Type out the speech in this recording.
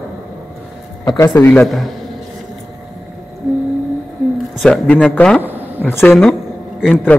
Acá se dilata. O sea, viene acá, el seno, entra.